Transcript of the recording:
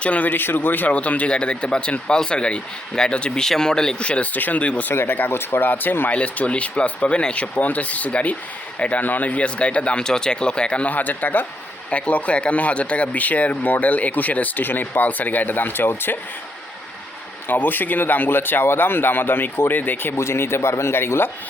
চলুন ভিডিও শুরু করি। সর্বপ্রথম যে গাড়িটা দেখতে পাচ্ছেন পালসার গাড়ি। গাড়িটা হচ্ছে 20-এর মডেল, 21-এর রেজিস্ট্রেশন, 2 বছর গাড়িটা কাগজ করা আছে। মাইলেজ 40+ পাবেন, 150 সিসি গাড়ি। এটা নন এবিএস গাড়িটা। দাম হচ্ছে 1,51,000 টাকা। 1,51,000 টাকা 20-এর মডেল, 21-এর রেজিস্ট্রেশন এই পালসার গাড়িটার দাম চাওয়া হচ্ছে। অবশ্যই কিন্তু দামগুলো চাওয়া দাম, দামাদামি করে দেখে বুঝে নিতে পারবেন গাড়িগুলো।